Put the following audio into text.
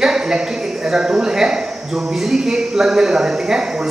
है, इलेक्ट्रिक एक ऐसा टूल है जो बिजली के प्लग में लगा देते हैं और।